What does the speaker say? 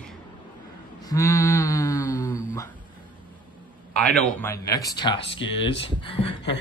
I know what my next task is.